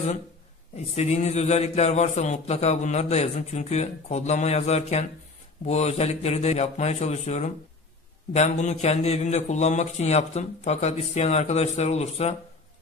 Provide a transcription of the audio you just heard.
Yazın. İstediğiniz özellikler varsa mutlaka bunları da yazın. Çünkü kodlama yazarken bu özellikleri de yapmaya çalışıyorum. Ben bunu kendi evimde kullanmak için yaptım. Fakat isteyen arkadaşlar olursa.